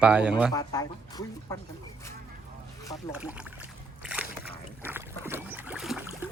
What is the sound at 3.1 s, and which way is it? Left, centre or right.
Splash, centre.